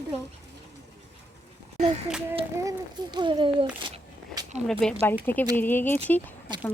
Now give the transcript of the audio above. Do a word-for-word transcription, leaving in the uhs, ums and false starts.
আমরা বাড়ি থেকে বেরিয়ে গেছি এখন।